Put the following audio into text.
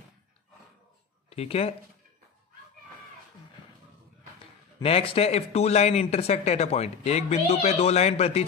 ठीक है, नेक्स्ट है if two line intersect at a point, एक बिंदु पे दो लाइन प्रति।